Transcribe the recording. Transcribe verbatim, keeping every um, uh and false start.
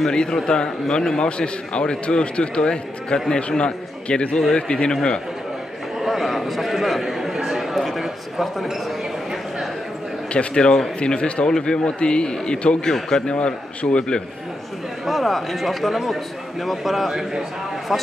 Íþróttamönnum ársins árið tvö þúsund tuttugu og eitt. Hvernig svona gerir þú það upp í þínum huga? Bara sáttur með það. Get ekkert kvartað neitt. Kepptir á þínu fyrsta ólympíumóti í, í Tókýó. Hvernig var sú upplifun? Bara eins og allt annað mót, nema bara.